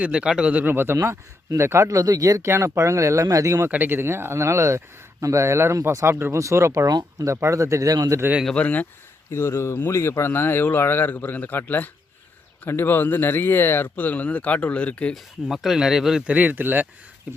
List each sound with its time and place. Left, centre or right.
0.0 s speech: centre
0.7 s speech: right
1.5 s speech: right
2.4 s speech: right
3.7 s speech: right
6.4 s speech: right
6.8 s speech: right
8.5 s speech: left
9.3 s speech: left
15.1 s speech: centre
16.2 s speech: right